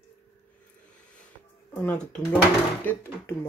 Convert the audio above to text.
Wana totumbi yango na tete, otumba.